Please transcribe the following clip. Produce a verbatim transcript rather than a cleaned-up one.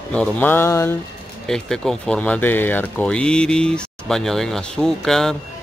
Normal, este con forma de arco iris, bañado en azúcar.